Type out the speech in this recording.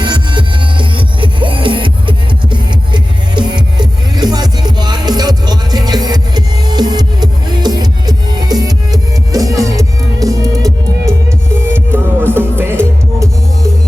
คือว่าสิกอดเจ้าถอดเช่นหยัง เฝ้าส่งเฟซบุ๊ก